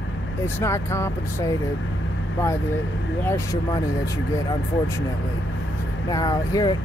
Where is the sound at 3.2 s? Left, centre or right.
Centre.